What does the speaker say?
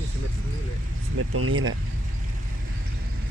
เสม็ดตรงนี้แหละ เสม็ดตรงนี้แหละ